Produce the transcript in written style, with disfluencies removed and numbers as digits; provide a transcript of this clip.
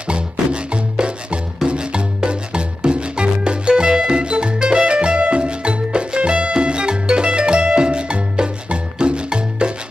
(no speech)